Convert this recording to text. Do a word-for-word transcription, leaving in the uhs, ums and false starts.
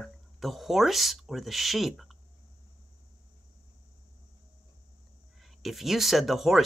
The horse or the sheep? If you said the horse,